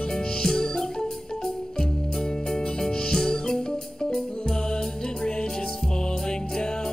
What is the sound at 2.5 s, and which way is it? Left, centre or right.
Music, left.